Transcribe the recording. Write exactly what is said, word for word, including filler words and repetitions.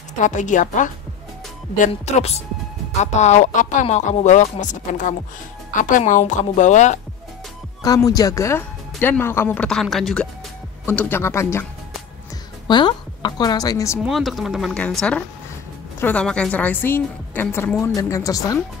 Strategi apa dan troops atau apa yang mau kamu bawa ke masa depan kamu, apa yang mau kamu bawa, kamu jaga, dan mau kamu pertahankan juga untuk jangka panjang. Well, aku rasa ini semua untuk teman-teman Cancer, terutama Cancer Rising, Cancer Moon, dan Cancer Sun.